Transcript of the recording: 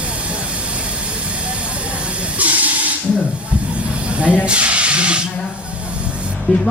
ได้ยังสุดท้ายแล้ว ปิด